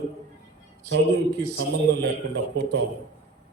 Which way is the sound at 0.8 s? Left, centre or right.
Right.